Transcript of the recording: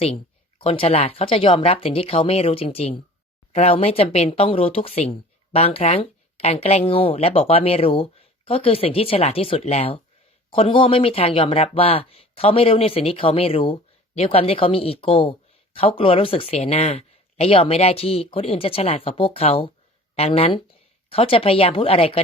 สิ่ง คนฉลาดเขาจะยอมรับสิ่งที่เขาไม่รู้จริง ๆ เราไม่จำเป็นต้องรู้ทุกสิ่ง บางครั้งการแกล้งโง่และบอกว่าไม่รู้ ก็คือสิ่งที่ฉลาดที่สุดแล้ว คนโง่ไม่มีทางยอมรับว่าเขาไม่รู้ในสิ่งที่เขาไม่รู้ด้วยความที่เขามีอีโก้ เขากลัวรู้สึกเสียหน้า และยอมไม่ได้ที่คนอื่นจะฉลาดกว่าพวกเขา ดังนั้นเขาจะพยายามพูดอะไรก็